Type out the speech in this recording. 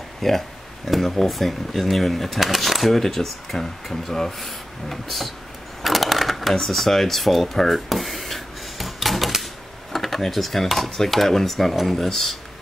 Yeah, and the whole thing isn't even attached to it, it just kind of comes off, and as the sides fall apart. And it just kind of sits like that when it's not on this.